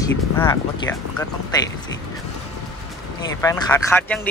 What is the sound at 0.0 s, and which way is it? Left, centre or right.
Speech, centre.